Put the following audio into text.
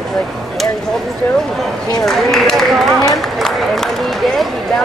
Like Aaron told him to. Tanner ran right into him, and when he did, he bounced.